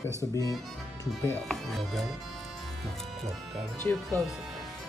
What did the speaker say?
Pesto being too pale. No garlic? No, clove garlic. Two cloves.